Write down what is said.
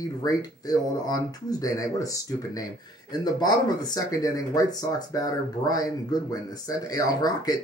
Rate Field on Tuesday night. What a stupid name. In the bottom of the second inning, White Sox batter Brian Goodwin sent a rocket